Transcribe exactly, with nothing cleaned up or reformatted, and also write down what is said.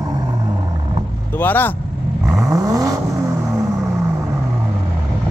दोबारा।